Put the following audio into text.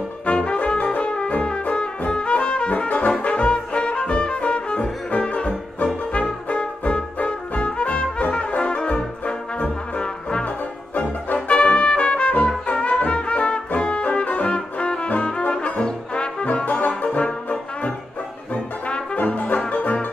(no speech)